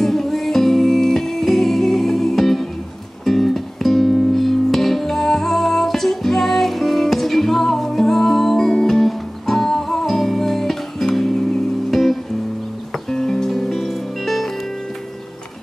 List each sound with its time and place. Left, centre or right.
0.0 s music: centre